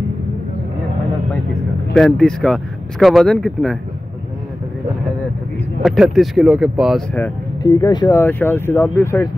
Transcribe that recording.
ये फाइनल 35 का। 35 का। इसका वज़न कितना है? तकरीबन है 38 किलो के पास है। ठीक है शदाब भाई।